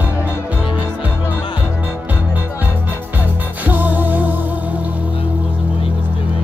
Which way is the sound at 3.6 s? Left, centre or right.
Right.